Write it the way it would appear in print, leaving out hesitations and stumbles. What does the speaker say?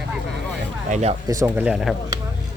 ไปแล้วไปส่งกันแล้วนะครับ